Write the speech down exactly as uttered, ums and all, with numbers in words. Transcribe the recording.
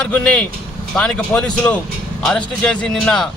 దుర్మార్గుణ్ణి స్థానిక పోలీసులు అరెస్టు చేసి నిన్న.